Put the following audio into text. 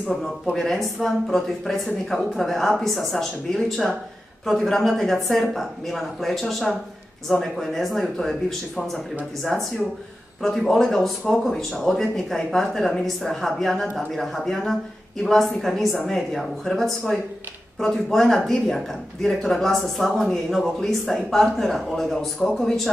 Izbornog povjerenstva, protiv predsjednika uprave APIS-a Saše Bilića, protiv ravnatelja CERP-a Milana Plečaša, za one koje ne znaju, to je bivši fond za privatizaciju, protiv Olega Uskokovića, odvjetnika i partnera ministra Habijana, Damira Habijana i vlasnika niza medija u Hrvatskoj, protiv Bojana Divjaka, direktora Glasa Slavonije i Novog lista i partnera Olega Uskokovića.